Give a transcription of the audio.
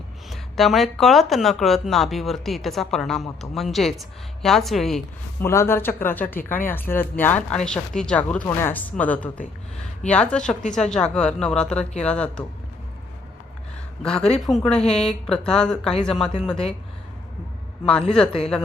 त्यामुळे कळत नकळत नाभीवरती त्याचा परिणाम होतो. म्हणजेच ह्याच वेळी मुलाधार चक्राच्या ठिकाणी असलेलं ज्ञान आणि शक्ती जागृत होण्यास मदत होते. याच शक्तीचा जागर नवरात्रात केला जातो. घागरी फुंकणं हे एक प्रथा काही जमातींमध्ये मानली जाते. लग्न.